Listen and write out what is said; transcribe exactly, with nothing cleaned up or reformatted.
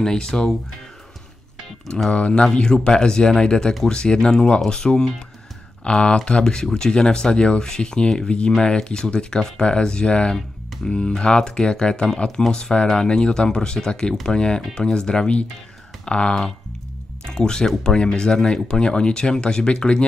Nejsou. Na výhru P S G najdete kurz jedna nula osm a to já bych si určitě nevsadil. Všichni vidíme, jaký jsou teďka v P S G hádky, jaká je tam atmosféra, není to tam prostě taky úplně, úplně zdravý a kurz je úplně mizerný, úplně o ničem, takže by klidně